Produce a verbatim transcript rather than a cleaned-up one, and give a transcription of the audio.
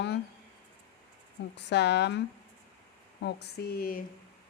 หกสาม หกสี่